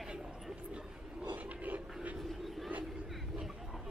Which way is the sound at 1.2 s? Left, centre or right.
Right.